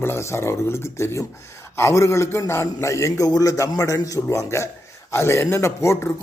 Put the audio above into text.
Sir அவர்களுக்கு தெரியும். அவர்களுக்கும் நான் எங்கள் ஊரில் தம்மடைன்னு சொல்லுவாங்க, அதில் என்னென்ன போட்டிருக்கோம்.